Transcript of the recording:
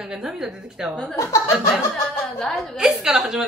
なんか涙出てきたわ。大丈夫。 S から始まっ